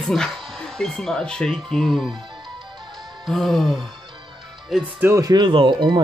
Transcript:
It's not shaking. Oh, it's still here though. Oh my.